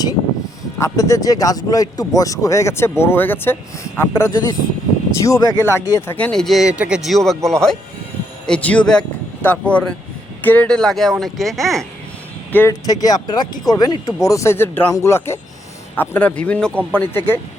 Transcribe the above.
আপনাদের যে গাছগুলো একটু বয়স্ক হয়ে গেছে, বড় হয়ে গেছে, আপনারা যদি জিও ব্যাগে লাগিয়ে থাকেন, এই যে এটাকে জিও ব্যাগ বলা হয়, এই জিও ব্যাগ, তারপর ক্রেটে লাগায় অনেকে, হ্যাঁ, ক্রেট থেকে আপনারা কি করবেন, একটু বড় সাইজের ড্রামগুলোকে আপনারা বিভিন্ন কোম্পানি থেকে।